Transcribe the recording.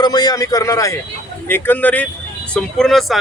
आम्ही करणार आहे. एकंदरीत संपूर्ण.